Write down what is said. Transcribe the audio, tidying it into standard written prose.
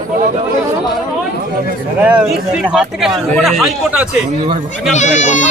District court থেকে শুরু করে হাইকোর্ট আছে। আমি আপনাদের কথা।